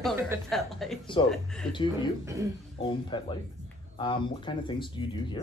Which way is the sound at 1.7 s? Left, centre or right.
Centre.